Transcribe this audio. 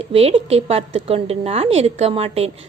வேடிக்கை பார்த்து கொண்டு நான் இருக்க மாட்டேன்.